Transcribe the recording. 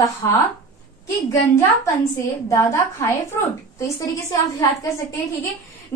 कहा कि गंजापन से दादा खाए फ्रूट। तो इस तरीके से आप याद कर सकते हैं, ठीक है।